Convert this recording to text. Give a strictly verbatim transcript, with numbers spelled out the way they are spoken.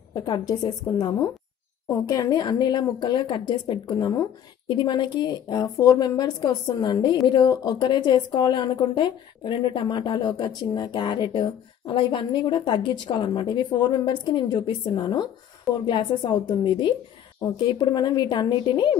Cut చేసేసుకుందాము. Okay అండి, అన్నీ ఇలా ముక్కలుగా కట్ చేసి పెట్టుకుందాము. ఇది మనకి ఫోర్ మెంబర్స్కి వస్తుందండి. మీరు ఒక్కరే చేసుకోవాలి అనుకుంటే రెండు టమాటాలు, ఒక చిన్న క్యారెట్, అలా ఇవన్నీ కూడా తగ్గించుకోవాలన్నమాట. ఇవి ఫోర్ మెంబర్స్కి నేను చూపిస్తున్నాను. ఫోర్ గ్లాసెస్ అవుతుంది ఇది. ఓకే, ఇప్పుడు మనం వీటన్నిటిని